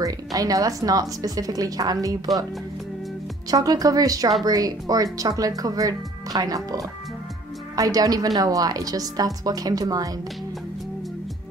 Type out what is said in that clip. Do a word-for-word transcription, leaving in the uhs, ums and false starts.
I know that's not specifically candy, but chocolate covered strawberry or chocolate covered pineapple. I don't even know why, just that's what came to mind.